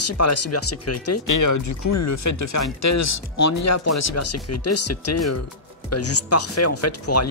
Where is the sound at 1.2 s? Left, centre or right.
Left.